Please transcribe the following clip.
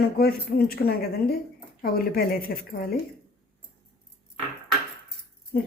కోసి ఉంచుకున్నాం కదండి, ఆ ఉల్లిపాయలు వేసేసుకోవాలి.